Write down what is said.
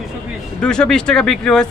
220 টাকা বিক্রি হয়েছে।